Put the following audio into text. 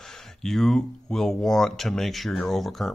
You will want to make sure your overcurrent